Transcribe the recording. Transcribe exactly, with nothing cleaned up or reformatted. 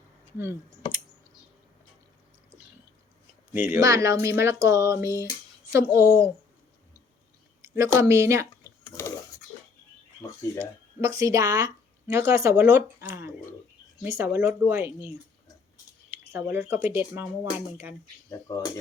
อืม นี่เดี๋ยว บ้านเรามีมะละกอมีส้มโอ แล้วก็มีเนี่ย มักซีดา บักซีดา แล้วก็สวรสอ่า มีสวรสด้วยนี่สวรสก็ไปเด็ดมาเมื่อวานเหมือนกัน แล้วก็เดี๋ยว